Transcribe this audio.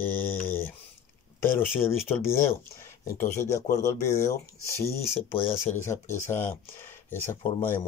Pero sí he visto el video. Entonces, de acuerdo al video, sí se puede hacer esa forma de.